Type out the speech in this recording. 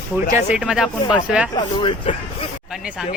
पुढच्या सीटमध्ये आपण बसूया. लोकांनी सांगितलं.